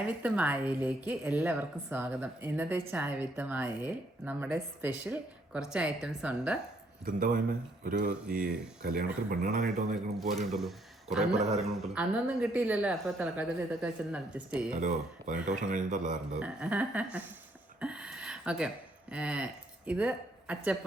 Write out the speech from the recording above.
വിത്ത് മായയിലേക്ക് എല്ലാവർക്കും സ്വാഗതം. ഇന്നത്തെ ചായ വിത്ത് മായയിൽ നമ്മുടെ സ്പെഷ്യൽ കുറച്ച് ഐറ്റംസ് ഉണ്ട്. ഇതെന്താ മായമേ, ഒരു ഈ കല്യാണത്തിന് പെണ്ണ് കാണാനായിട്ട് വന്നേക്കണം പോലെ ഉണ്ടല്ലോ, കുറേ പലഹാരങ്ങളുണ്ടല്ലോ. അന്നൊന്നും കിട്ടിയില്ലല്ലോ, അപ്പോൾ തൽക്കാലത്തിൽ ഇതൊക്കെ വെച്ചൊന്ന് അഡ്ജസ്റ്റ് ചെയ്യും. ഹലോ, 18 വർഷം കഴിഞ്ഞിട്ടല്ല തരേണ്ടത്. ഓക്കെ, ഇത് അച്ചപ്പം.